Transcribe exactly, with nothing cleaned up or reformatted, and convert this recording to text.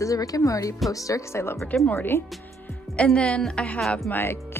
This is a Rick and Morty poster because I love Rick and Morty. And then I have my